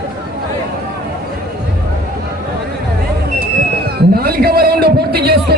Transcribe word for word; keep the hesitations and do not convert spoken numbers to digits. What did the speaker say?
నాలుగవ రౌండ్ పూర్తి చేసుకున్న.